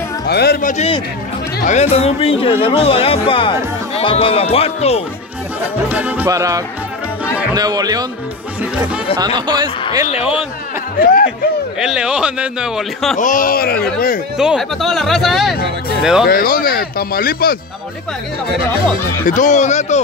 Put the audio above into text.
A ver, Pachín, aviéntate un pinche saludo allá pa Guanajuato. Para Nuevo León. Ah, no, es el León. El León es Nuevo León. Órale, pues. ¿Tú? Ahí para toda la raza, ¿eh? ¿De dónde? ¿De dónde? ¿Tamaulipas? Tamaulipas, aquí de Tamaulipas, vamos. ¿Y tú, Neto?